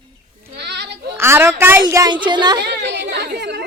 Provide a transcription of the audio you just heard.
আরো কাইল গাইছে না।